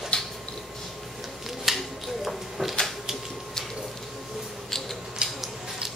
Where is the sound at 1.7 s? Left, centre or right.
Centre.